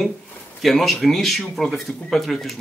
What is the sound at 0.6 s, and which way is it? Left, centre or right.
Speech, centre.